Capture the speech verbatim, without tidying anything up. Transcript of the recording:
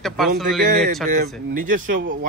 Drone থেকে নিজস্ব।